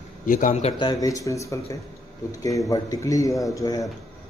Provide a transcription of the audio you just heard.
ये काम करता है वेज प्रिंसिपल पे, टूथ के वर्टिकली जो है।